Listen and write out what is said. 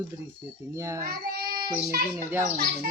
ઉધરી છે, ત્યાં કોઈને જીને જવું છે.